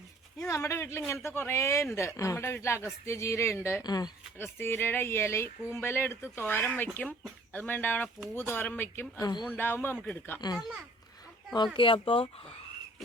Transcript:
ഇനി നമ്മുടെ വീട്ടിൽ ഇങ്ങനത്തെ കുറേ ഉണ്ട്. നമ്മുടെ വീട്ടിൽ അഗസ്ത്യ ചീരയുണ്ട്. അഗസ്ത്യചീരയുടെ ഇല കൂമ്പല എടുത്ത് തോരൻ വെക്കും. അത് ഉണ്ടാവണ പൂവ് തോരൻ വെക്കും. അത് പൂ ഉണ്ടാവുമ്പോ നമുക്ക് എടുക്കാം. ഓക്കെ, അപ്പോൾ.